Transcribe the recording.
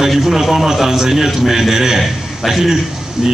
Tukajivuna kwamba Tanzania tumeendelea, lakini ni